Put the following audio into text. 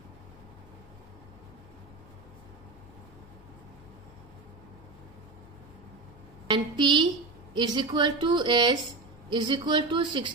And P is equal to S is equal to